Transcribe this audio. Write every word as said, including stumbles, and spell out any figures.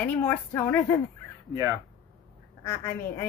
Any more stoner than that? Yeah. I, I mean, any.